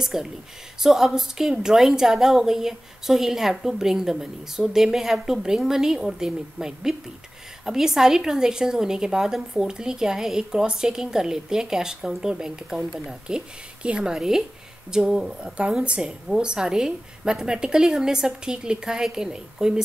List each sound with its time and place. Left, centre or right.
0.0 s a woman's voice: centre